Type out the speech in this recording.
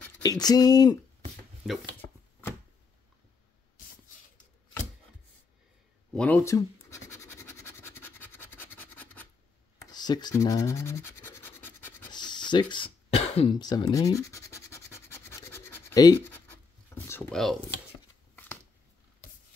18. Nope. 102. 6, 9, 6, 7, 8, 8, 12.